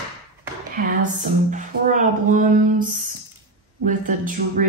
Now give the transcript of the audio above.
has some problems with the drill.